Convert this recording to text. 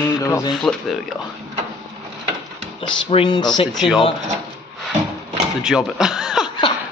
Goes in. Flip, there we go. The spring sits in that. The job.